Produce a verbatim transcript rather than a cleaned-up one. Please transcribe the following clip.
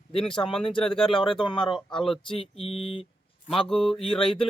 దీనికి సంబంధించిన అధికారులు ఎవరైతే ఉన్నారో వాళ్ళు వచ్చి ఈ మాకు ఈ రైతులు.